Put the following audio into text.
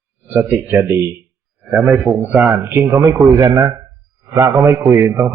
สติจะดี จะไม่ฟุ้งซ่านกินเขาไม่คุยกันนะ พระก็ไม่คุยต้อง